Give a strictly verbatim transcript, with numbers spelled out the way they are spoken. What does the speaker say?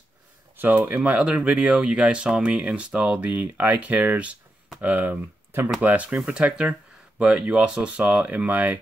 So in my other video, you guys saw me install the iCarez um, tempered glass screen protector, but you also saw in my